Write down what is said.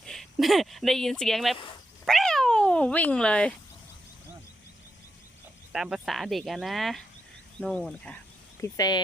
ได้ยินเสียงแล้วเปรี้ยววิ่งเลย ตามภาษาเด็กอะนะ โน่นค่ะ พี่แซ